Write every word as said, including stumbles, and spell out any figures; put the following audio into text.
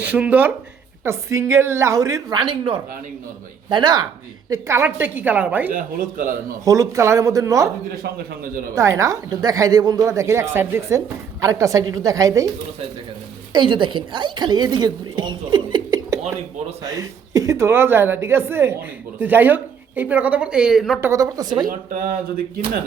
সুন্দর একটা single লাহোরির running নর। রানিং নর ভাই। তাই না? জি। এই কালারটা কি কালার ভাই? এটা হলুদ কালারের নর। হলুদ কালারের মধ্যে নর। দিলে সঙ্গে সঙ্গে জোড়া ভাই। তাই না? একটু দেখাই দেই বন্ধুরা, দেখেন এক সাইড দেখছেন, আরেকটা সাইড একটু দেখাই দেই। দুটো সাইড দেখা দেন ভাই। এই যে দেখেন, এই খালি এদিকে ঘুরে। চঞ্চল অনেক, অনেক বড় সাইজ। ধরা যায় না, ঠিক আছে? অনেক বড়। তো যাই হোক, এই পেয়ারা কত পড়- এই নটটা কত পড়তেছে ভাই? এই নটটা যদি কিনা।